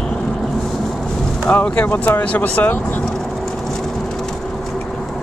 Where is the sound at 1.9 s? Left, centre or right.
Left.